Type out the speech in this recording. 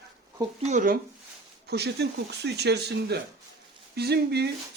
Kokluyorum. Poşetin kokusu içerisinde. Bizim bir